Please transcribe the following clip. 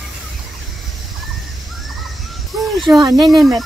Rồi nên mẹ.